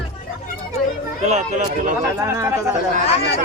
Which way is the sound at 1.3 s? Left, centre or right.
Right.